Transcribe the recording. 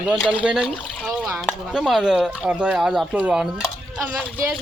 ચાલુ કરી નાખ્યું? કેમ આજ આટલો જ વાહન છે? અમે બે.